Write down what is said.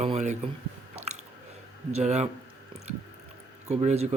আসসালামু আলাইকুম। যারা কবিরাজি।